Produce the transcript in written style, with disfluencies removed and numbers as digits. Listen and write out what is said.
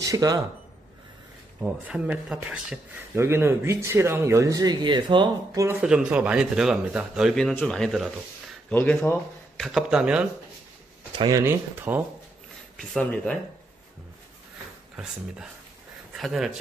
위치가 3m 80. 여기는 위치랑 연식에서 플러스 점수가 많이 들어갑니다. 넓이는 좀 아니더라도. 여기서 가깝다면 당연히 더 비쌉니다. 그렇습니다. 사진을.